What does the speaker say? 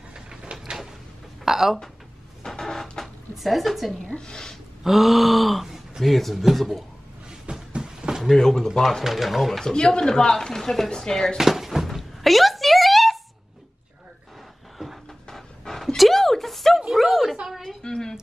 Uh-oh. It says it's in here. Maybe it's invisible. Or maybe I opened the box when I got home. You opened the box and took it upstairs. Are you serious? Jerk. Dude, that's so rude. You know this already? Mm-hmm.